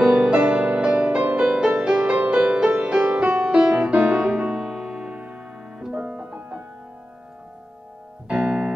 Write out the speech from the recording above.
(no speech)